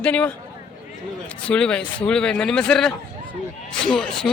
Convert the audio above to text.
ನೀವು ಸೂಳಿಬಾಯಿ, ಸೂಳಿಬಾಯಿ. ನಿಮ್ಮ ಹೆಸರೇನ? ಶಿವ. ಶಿವ.